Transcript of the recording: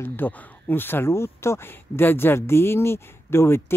Un saluto dai giardini dove.